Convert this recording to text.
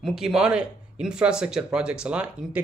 முக்கியமான infrastructure projects எல்லாம்.